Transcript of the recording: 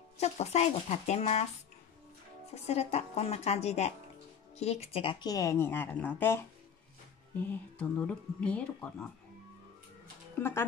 ちょっと最後立てます。そうするとこんな感じで切り口が綺麗になるので、見えるかな、こんな感